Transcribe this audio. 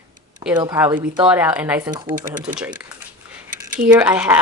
It'll probably be thawed out and nice and cool for him to drink. Here I have